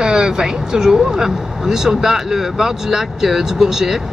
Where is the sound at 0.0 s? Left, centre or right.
Centre.